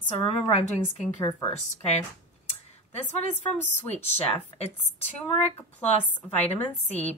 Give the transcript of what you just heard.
So remember, I'm doing skincare first, okay? This one is from SweetChef. It's turmeric plus vitamin C.